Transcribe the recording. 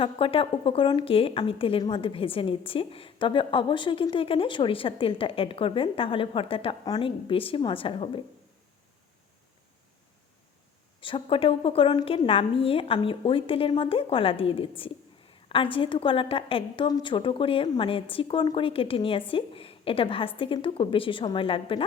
সবকটা উপকরণকে আমি তেলের মধ্যে ভেজে নিচ্ছি। তবে অবশ্যই কিন্তু এখানে সরিষার তেলটা অ্যাড করবেন, তাহলে ভর্তাটা অনেক বেশি মজার হবে। সবকটা উপকরণকে নামিয়ে আমি ওই তেলের মধ্যে কলা দিয়ে দিচ্ছি। আর যেহেতু কলাটা একদম ছোট করে মানে চিকন করে কেটে নিয়েছি, এটা ভাজতে কিন্তু খুব বেশি সময় লাগবে না।